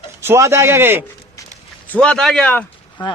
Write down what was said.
स्वाद आ गया के? स्वाद आ गया। हाँ।